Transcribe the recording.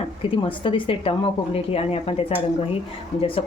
किती मस्त दिसते टम फुगलेली आणि आपण त्याचा रंगही म्हणजे असं.